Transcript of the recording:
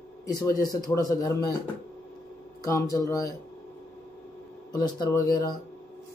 इस वजह से थोड़ा सा घर में काम चल रहा है, प्लास्टर वगैरह।